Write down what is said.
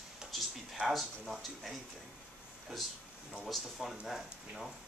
Just be passive and not do anything, because, you know, what's the fun in that, you know?